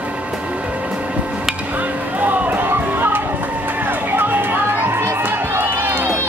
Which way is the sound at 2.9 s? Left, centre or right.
Right.